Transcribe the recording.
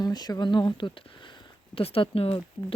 Тому що воно тут достатньо.